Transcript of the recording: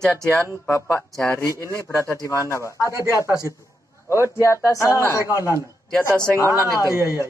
Kejadian Bapak Jari ini berada di mana, Pak? Ada di atas itu. Oh, di atas sana. Sengonan. Di atas Sengonan itu. Iya.